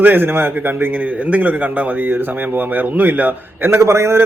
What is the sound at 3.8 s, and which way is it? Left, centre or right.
Speech, right.